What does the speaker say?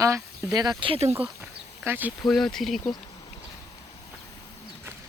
아, 내가 캐든 거까지 보여드리고.